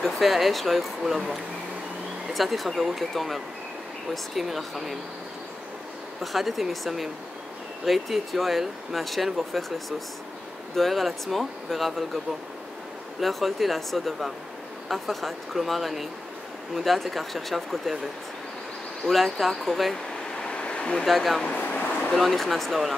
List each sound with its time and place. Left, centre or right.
0.0 s speech: centre
6.2 s speech: centre
13.2 s speech: centre
19.0 s speech: centre
20.3 s a sound: centre
21.0 s speech: centre
21.5 s a sound: left
22.1 s speech: centre